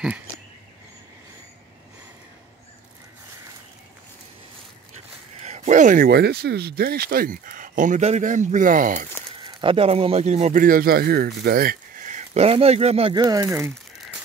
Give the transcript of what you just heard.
Well, anyway, this is Danny Staton on the Daily Dan Blog. I doubt I'm going to make any more videos out here today, but I may grab my gun and